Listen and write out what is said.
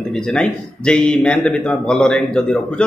କିଛି ନାହିଁ। ଜେଇଇ ମେନ୍ରେ ବି ତୁମେ ଭଲ ର୍ୟାଙ୍କ ଯଦି ରଖୁଛ।